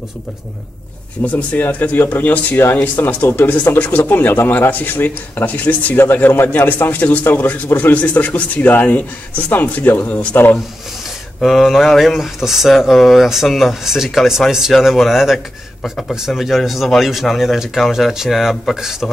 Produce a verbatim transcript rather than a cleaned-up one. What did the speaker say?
To super s ním. Všiml jsem si hnedka tvýho prvního střídání, když jsi tam nastoupil, jsi tam trošku zapomněl, tam hráči šli, hráči šli střídat tak hromadně, ale jsi tam ještě zůstal trošku, prošli jsi trošku střídání. Co se tam přiděl, stalo? Uh, no já vím, to se, uh, já jsem si říkal, jestli mám střídat nebo ne, tak pak, a pak jsem viděl, že se to valí už na mě, tak říkám, že radši ne, aby pak z toho.